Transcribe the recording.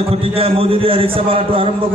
ଖଟିକିଆ ମଜୁରିଆ ରିକ୍ସାବାଲାଠୁ ଆରମ୍ଭ।